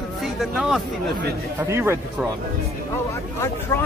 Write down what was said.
See the nastiness in it. Have you read the Quran? Oh, I try.